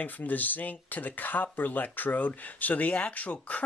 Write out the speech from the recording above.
From the zinc to the copper electrode, so the actual